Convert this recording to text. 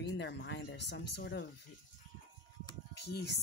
Their mind, there's some sort of peace.